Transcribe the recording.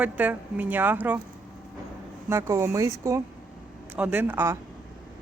Приходьте в Мініагро на Коломийську 1А.